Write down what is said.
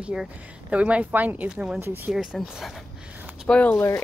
Here that we might find Ethan Winters here since, spoiler alert,